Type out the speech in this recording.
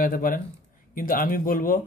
লাগাতে পারেন, কিন্তু আমি বলবো।